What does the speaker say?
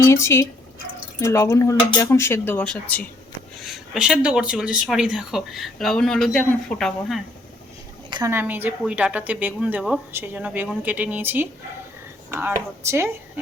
নিয়েছি লবণ হলুদ দিয়ে এখন সেদ্ধ বসাচ্ছি, সেদ্ধ করছি বলছি, সরি, দেখো লবণ হলুদ দিয়ে এখন ফোটাবো। হ্যাঁ, এখানে আমি এই যে পুঁই ডাঁটাতে বেগুন দেবো, সেই জন্য বেগুন কেটে নিয়েছি। আর হচ্ছে